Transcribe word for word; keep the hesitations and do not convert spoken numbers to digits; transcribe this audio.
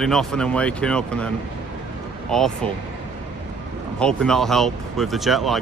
Off and then waking up and then awful. I'm hoping that'll help with the jet lag.